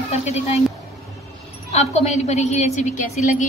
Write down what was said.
करके दिखाएंगे। आपको मेरी बरी की रेसिपी कैसी लगी?